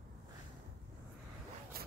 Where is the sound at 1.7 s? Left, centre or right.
Right.